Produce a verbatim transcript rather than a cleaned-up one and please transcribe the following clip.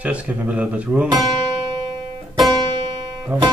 Just give him a little bit room.